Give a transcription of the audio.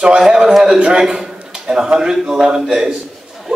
So I haven't had a drink in 111 days.